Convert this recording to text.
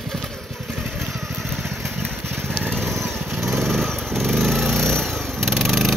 (no speech)